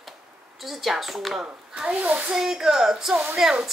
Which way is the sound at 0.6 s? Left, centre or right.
Centre.